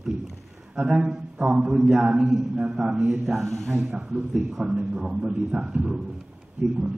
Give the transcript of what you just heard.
ปีอันนั้นกองทุนยานี่นะตอนนี้อาจารย์ให้กับลูกศิษย์คนหนึ่งของบริษัททรูที่คุณ